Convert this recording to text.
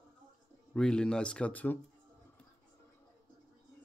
Really nice card too.